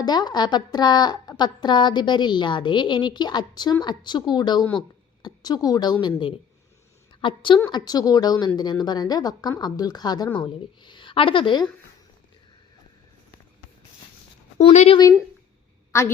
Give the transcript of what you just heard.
പത്രാധിപരില്ലാതെ എനിക്ക് അച്ചും അച്ചുകൂടവും എന്തിന്? അച്ചും അച്ചുകൂടവും എന്തിനെന്ന് പറയുന്നത് വക്കം അബ്ദുൽ ഖാദർ മൗലവി. അടുത്തത് ഉണരുവിൻ.